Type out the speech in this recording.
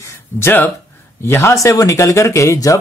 जब यहां से वो निकल करके जब